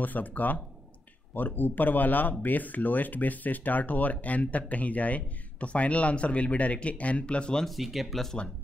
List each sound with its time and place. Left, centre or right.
0.0 s speech: left
7.6 s speech: centre